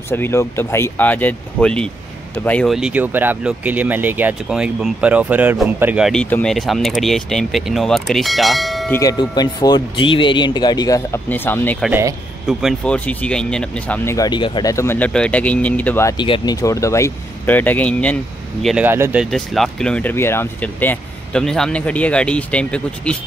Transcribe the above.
सभी लोग। तो भाई आज है होली, तो भाई होली के ऊपर आप लोग के लिए मैं लेके आ चुका हूँ एक बम्पर ऑफर और बम्पर गाड़ी। तो मेरे सामने खड़ी है इस टाइम पे इनोवा क्रिस्टा, ठीक है, 2.4 G variant गाड़ी का अपने सामने खड़ा है। 2.4 cc का इंजन अपने सामने गाड़ी का खड़ा है। तो मतलब टोयोटा के इंजन की तो बात ही करनी छोड़ दो भाई, टोयोटा के इंजन ये लगा लो 10-10 लाख किलोमीटर भी आराम से चलते हैं। तो अपने सामने खड़ी है गाड़ी इस टाइम पे कुछ इस